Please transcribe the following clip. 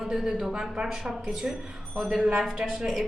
মধ্যে ওদের দোকানপাট সব কিছুই, ওদের লাইফটা আসলে।